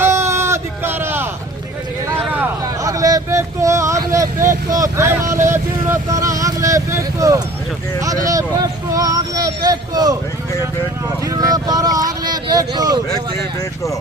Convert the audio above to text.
ಧಿಕ್ಕಾರ. ಆಗಲೇಬೇಕು, ಆಗಲೇಬೇಕು. ದೇವಾಲಯ ಜೀರ್ಣೋದ್ಧಾರ ಆಗಲೇಬೇಕು, ಆಗಲೇಬೇಕು, ಆಗಲೇಬೇಕು. ಜೀರ್ಣೋದ್ಧಾರ ಆಗಲೇಬೇಕು. ಬೇಕು.